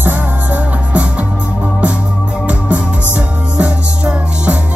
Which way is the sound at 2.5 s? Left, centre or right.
Right.